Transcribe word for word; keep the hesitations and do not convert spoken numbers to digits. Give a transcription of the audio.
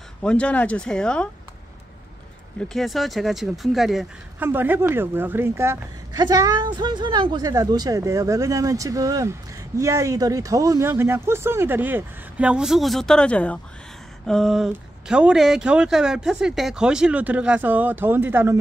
얹어놔 주세요. 이렇게 해서 제가 지금 분갈이 한번 해보려고요. 그러니까 가장 선선한 곳에다 놓으셔야 돼요. 왜 그러냐면 지금 이 아이들이 더우면 그냥 꽃송이들이 그냥 우숙우숙 떨어져요. 어, 겨울에 겨울가발 폈을 때 거실로 들어가서 더운 데다 놓으면.